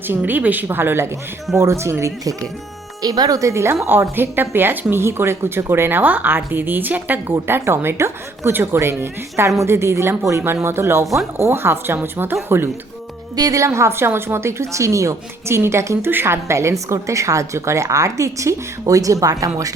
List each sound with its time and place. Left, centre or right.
0.1 s speech: right
1.5 s a woman's voice: right
3.0 s speech: right
3.5 s a woman's voice: right
4.1 s speech: right
7.4 s a woman's voice: right
11.0 s speech: centre
11.3 s speech: right
13.3 s a woman's voice: right
13.7 s a woman's voice: right
16.0 s a woman's voice: right